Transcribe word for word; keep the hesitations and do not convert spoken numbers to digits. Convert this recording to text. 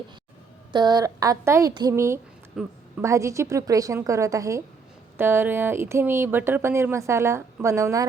तर आता इथे मी भाजीची प्रिपरेशन करत आहे. तर इथे मी बटर पनीर मसाला बनवणार.